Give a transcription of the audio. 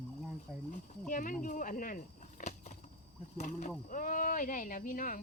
ย่างไปมัน เทียมันอยู่อันนั้น เทียมันลง โอ้ย ได้แล้วพี่น้อง